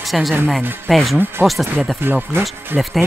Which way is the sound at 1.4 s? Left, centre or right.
Right.